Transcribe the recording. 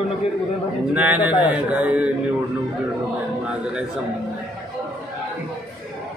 निवडणुकीत उदयनराजेंची नाही नाही नाही, काही निवडणूक बिवडणूक नाही, माझं काही संबंध नाही.